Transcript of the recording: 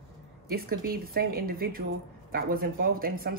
This could be the same individual that was involved in some